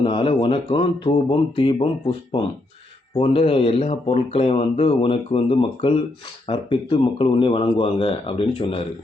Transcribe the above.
அதனால் உனக்கும் தூபம், தீபம், புஷ்பம் போன்ற எல்லா பொருட்களையும் வந்து உனக்கு வந்து மக்கள் அர்ப்பித்து மக்கள் உன்னை வணங்குவாங்க அப்படின்னு சொன்னார்.